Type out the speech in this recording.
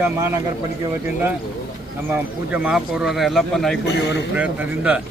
ಮಹಾನಗರ ಪಾಲಿಕೆ ವತಿಯಿಂದ ನಮ್ಮ ಪೂಜ್ಯ ಮಹಾಪೌರರಾದ ಯಲ್ಲಪ್ಪ ನಾಯ್ಕೋಡಿಯವರ ಪ್ರಯತ್ನದಿಂದ.